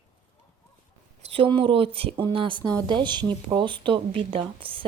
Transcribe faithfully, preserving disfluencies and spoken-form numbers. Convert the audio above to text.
В цьому році у нас на Одещині просто біда. Все.